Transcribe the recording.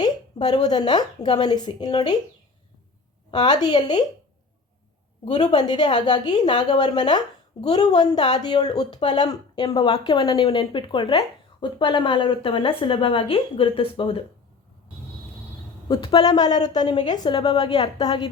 ಬರುವುದನ್ನು ಗಮನಿಸಿ. ಇಲ್ಲಿ ನೋಡಿ, ಆದಿಯಲ್ಲಿ ಗುರು ಬಂದಿದೆ. ಹಾಗಾಗಿ ನಾಗವರ್ಮನ ಗುರು ಒಂದಾದಿಯೊಳ್ ಉತ್ಪಲಂ ಎಂಬ ವಾಕ್ಯವನ್ನು ನೀವು ನೆನ್ಪಿಟ್ಕೊಂಡ್ರೆ ಉತ್ಪಲಮಾಲ ವೃತ್ತವನ್ನು ಸುಲಭವಾಗಿ ಗುರುತಿಸಬಹುದು. ಉತ್ಪಲಮಾಲ ವೃತ್ತ ನಿಮಗೆ ಸುಲಭವಾಗಿ ಅರ್ಥ ಆಗಿದೆ.